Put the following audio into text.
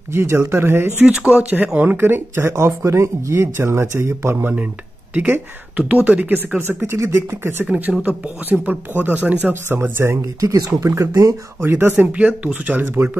ये जलता रहे। स्विच को चाहे ऑन करें चाहे ऑफ करें, ये जलना चाहिए परमानेंट, ठीक है। तो दो तरीके से कर सकते हैं। चलिए देखते हैं कैसे कनेक्शन होता है। बहुत सिंपल, बहुत आसानी से आप समझ जाएंगे, ठीक है। इसको ओपन करते हैं और ये 10 एम्पियर 240 वोल्ट पर।